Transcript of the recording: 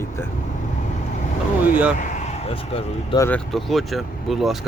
Ну, я ж кажу, навіть хто хоче, будь ласка.